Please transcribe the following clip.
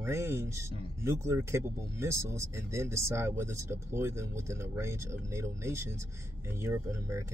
Range nuclear capable missiles and then decide whether to deploy them within a range of NATO nations in Europe and American.